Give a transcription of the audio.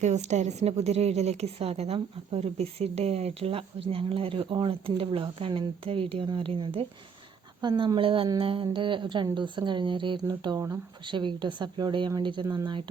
പ്യൂസ് ഡയറീസിന്റെ പുതിയൊരു വീഡിയോയിലേക്ക് സ്വാഗതം. അപ്പോൾ ഒരു ബിസി ഡേ ആയിട്ടുള്ള ഞങ്ങളൊരു ഓണത്തിന്റെ വ്ളോഗാണ് ഇന്നത്തെ വീഡിയോ എന്ന് പറയുന്നത്. അപ്പം നമ്മൾ വന്ന് എന്റെ 2 ദിവസം കഴിഞ്ഞായിരുന്നു കേട്ടോ ഓണം. പക്ഷേ വീഡിയോസ് അപ്ലോഡ് ചെയ്യാൻ വേണ്ടിയിട്ട് നന്നായിട്ട്.